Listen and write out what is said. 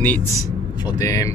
Needs for them.